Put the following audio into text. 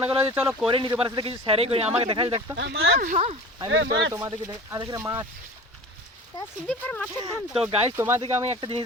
মনে করলো যে চলো করে নি, তোমার সাথে কিছু শেয়ারই করি। আমাকে দেখা দেখতো। আমি বলি, চলো তোমাদেরকে আর দেখি না মাছ। সুদীপের মাছের ধান্দা। তো গাইস, তোমাদেরকে আমি একটা জিনিস।